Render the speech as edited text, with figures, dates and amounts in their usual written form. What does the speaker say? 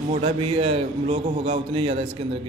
मोटा भी ब्लॉक होगा उतने ज़्यादा इसके अंदर।